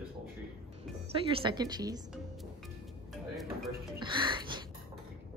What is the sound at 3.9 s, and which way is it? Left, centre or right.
Speech, centre.